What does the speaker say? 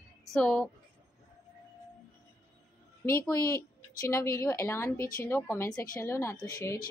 So మీకు ఈ చిన్న వీడియో ఎలా అనిపించిందో కామెంట్ సెక్షన్లో నాతో షేర్.